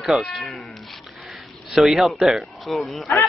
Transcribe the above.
Coast. So he helped there. So I